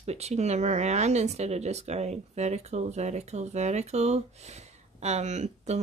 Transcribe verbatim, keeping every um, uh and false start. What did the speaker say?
Switching them around instead of just going vertical, vertical, vertical. Um, the